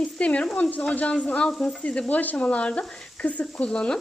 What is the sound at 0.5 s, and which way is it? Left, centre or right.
Speech, left.